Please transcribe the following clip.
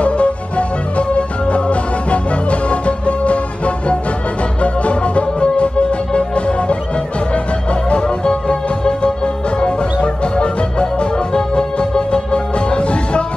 Assistant.